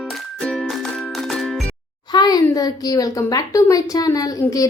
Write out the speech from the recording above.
Hi అందరికీ, welcome back to my channel. ఇంక ఈ